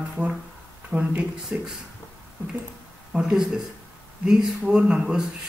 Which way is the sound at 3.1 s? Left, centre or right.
Centre.